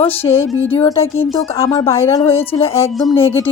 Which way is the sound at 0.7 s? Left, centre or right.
Left.